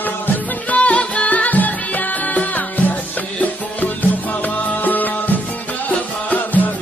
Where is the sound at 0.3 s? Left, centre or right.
Left.